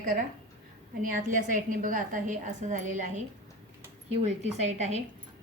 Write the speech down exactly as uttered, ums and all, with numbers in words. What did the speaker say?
करा आणि आतल्या साईडने बघा, आता हे असं झालेलं आहे. ही उलटी साईड आहे.